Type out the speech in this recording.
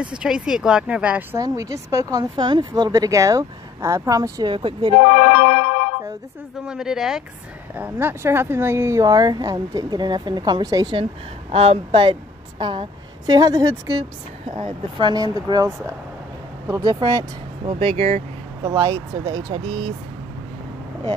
This is Tracy at Glockner of Ashland. We just spoke on the phone a little bit ago. I promised you a quick video. So this is the Limited X. I'm not sure how familiar you are. I didn't get enough in the conversation. So you have the hood scoops. The front end, the grill's a little different, a little bigger. The lights or the HIDs.